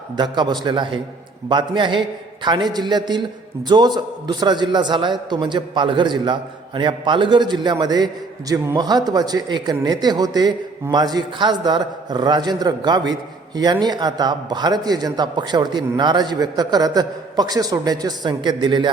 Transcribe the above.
धक्का बसलेला आहे. बातमी आहे ठाणे जिल्ह्यातील, जोच दुसरा जिल्हा झाला आहे तो म्हणजे पालघर जिल्हा. आणि या पालघर जिल्ह्यामध्ये जे महत्त्वाचे एक नेते होते, माजी खासदार राजेंद्र गावित यांनी आता भारतीय जनता पक्षावरती नाराजी व्यक्त करत पक्ष सोडण्याचे संकेत दिलेले.